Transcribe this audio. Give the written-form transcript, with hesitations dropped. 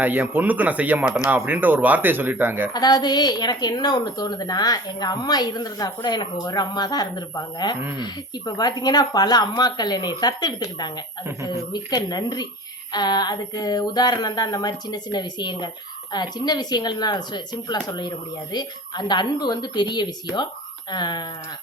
என் பொண்ணுக்கு நான் செய்ய மாட்டேனா அப்படின்ற ஒரு வார்த்தையை சொல்லிட்டாங்க. அதாவது எனக்கு என்ன ஒண்ணு தோணுதுன்னா, எங்க அம்மா இருந்திருந்தா கூட எனக்கு ஒரு அம்மா தான் இருந்திருப்பாங்க. இப்ப பாத்தீங்கன்னா பல அம்மாக்கள் என்னை தத்தெடுத்துக்கிட்டாங்க. அதுக்கு மிக்க நன்றி. அதுக்கு உதாரணம் தான் அந்த மாதிரி சின்ன சின்ன விஷயங்கள். சின்ன விஷயங்கள்னா சிம்பிளா சொல்லிட முடியாது. அந்த அன்பு வந்து பெரிய விஷயம்.